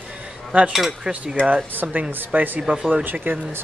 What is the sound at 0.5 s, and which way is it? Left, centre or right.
Speech, right.